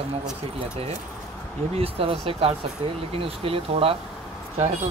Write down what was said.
Thermocol sheet लेते हैं। ये भी इस तरह से काट सकते हैं, लेकिन उसके लिए थोड़ा चाहे तो।